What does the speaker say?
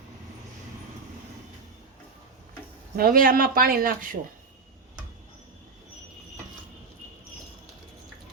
હવે આમાં પાણી નાખશું.